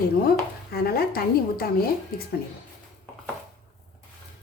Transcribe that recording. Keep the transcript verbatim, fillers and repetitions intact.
அதனால் தண்ணி ஊற்றாமையே மிக்ஸ் பண்ணிடுவோம்.